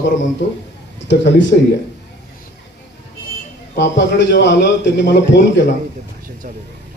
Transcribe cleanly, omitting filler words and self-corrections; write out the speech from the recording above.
आभार मानतो. तिथं खाली सही आहे. पापाकडे जेव्हा आलं, त्यांनी मला फोन केला.